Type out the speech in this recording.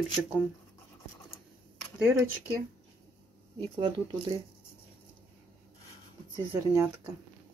Щипчиком дирочки і кладу туди ці зернятка.